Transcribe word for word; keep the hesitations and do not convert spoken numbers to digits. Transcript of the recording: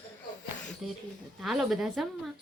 એટલે હાલો બધા જમવા.